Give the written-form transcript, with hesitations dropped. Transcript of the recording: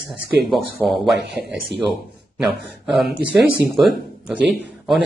Scrapebox for white hat SEO. Now, it's very simple, okay?